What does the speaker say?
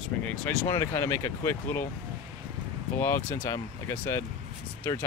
Spring Lake. So I just wanted to kind of make a quick little vlog since I'm, like I said, it's the third time.